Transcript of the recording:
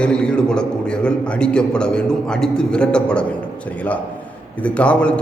செயலில் ஈடுபடக்கூடியவர்கள் அடிக்கப்பட வேண்டும், அடித்து விரட்டப்பட வேண்டும். சரிங்களா? இது காவல்.